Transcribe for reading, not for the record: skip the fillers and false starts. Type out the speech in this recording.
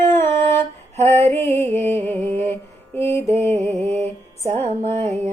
ಹರಿಯೇ ಇದೇ ಸಮಯ.